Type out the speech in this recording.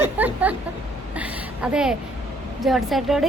അതെ, ജോൺസേട്ടനോട്.